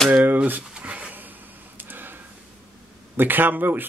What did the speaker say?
Screws. The camera, which